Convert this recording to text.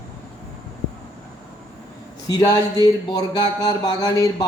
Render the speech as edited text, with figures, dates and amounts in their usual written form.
সিরাজদের বর্গাকার বাগানের।